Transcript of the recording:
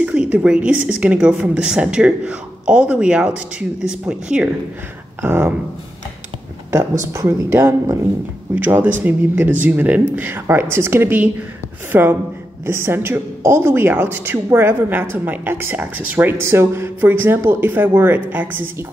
The radius is going to go from the center all the way out to this point here. That was poorly done. Let me redraw this. Maybe I'm going to zoom it in. All right, so it's going to be from the center all the way out to wherever I'm at on my x-axis, right? So for example, if I were at x is equal